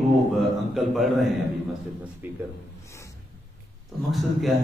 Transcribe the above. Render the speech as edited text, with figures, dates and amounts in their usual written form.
वो अंकल पढ़ रहे हैं अभी मस्जिद में स्पीकर। तो मकसद क्या है?